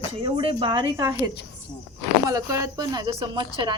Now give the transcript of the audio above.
एवढे बारीक आहेत, तुम्हाला कळत पण नाही, जसं मच्छर.